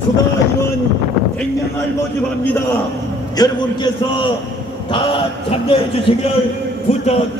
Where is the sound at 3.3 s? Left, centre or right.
Centre.